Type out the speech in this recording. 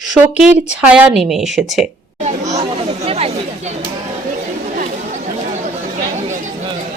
শোকের ছায়া নেমে এসেছে।